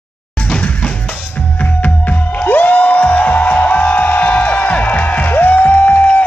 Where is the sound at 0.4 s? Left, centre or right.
Left.